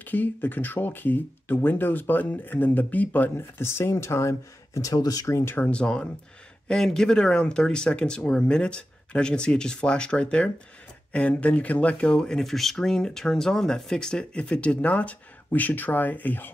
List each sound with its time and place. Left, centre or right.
0.0 s speech: left
3.3 s speech: left
5.7 s speech: left
6.7 s speech: centre; by 12.2 s left
12.2 s speech: centre; by 16.4 s left